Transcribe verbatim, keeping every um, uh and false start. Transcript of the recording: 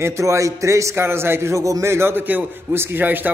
Entrou aí três caras aí que jogou melhor do que os que já estavam.